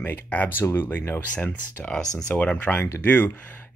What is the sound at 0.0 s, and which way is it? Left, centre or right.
Speech, left.